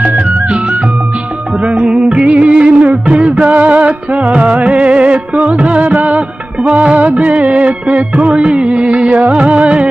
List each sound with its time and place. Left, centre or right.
1.6 s music: right